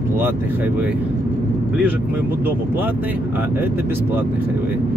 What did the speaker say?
Платный хайвей. Ближе к моему дому платный, а это бесплатный хайвей.